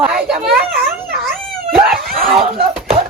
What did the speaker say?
Ai cho.